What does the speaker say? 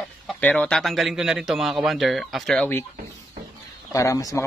Pero tatanggalin ko na rin to mga ka-wonder after a week para mas